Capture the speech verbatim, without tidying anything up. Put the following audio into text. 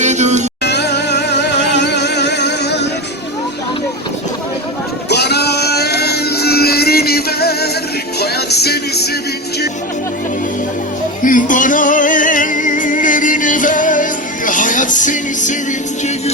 Döner. Bana ellerini ver, hayat seni sevince. Bana ellerini ver, hayat seni sevince.